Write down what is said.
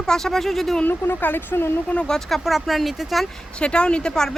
পাশাপাশি যদি অন্য কোনো কালেকশন, অন্য কোনো গজ কাপড় আপনারা নিতে চান সেটাও নিতে পারবেন।